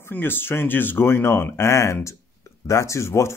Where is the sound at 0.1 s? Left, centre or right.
Left.